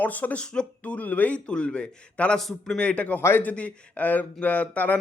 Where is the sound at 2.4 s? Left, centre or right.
Centre.